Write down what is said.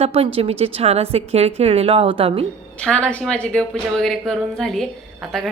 पंचमीचे छान असे खेळ खेळलेलो आहोत आम्ही. छान अशी माझी देवपूजा वगैरे करून झाली. आता.